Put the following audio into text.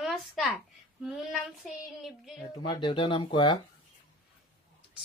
নমস্কাৰ, মোৰ নাম শ্ৰী নিবজুৰি। তোমাৰ দেউতাৰ নাম কোৱা।